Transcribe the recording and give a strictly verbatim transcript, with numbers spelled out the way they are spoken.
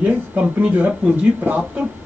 ये कंपनी जो है पूंजी प्राप्त।